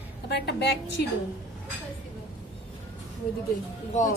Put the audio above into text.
তারপর একটা ব্যাগ ছিল ওইদিকে।